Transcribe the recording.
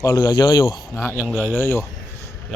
ก็เหลือเยอะอยู่นะฮะยังเหลือเยอะอยู่